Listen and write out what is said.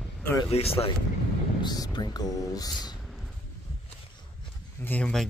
Or at least like sprinkles. Oh my